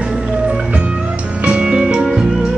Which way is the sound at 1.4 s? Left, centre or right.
Right.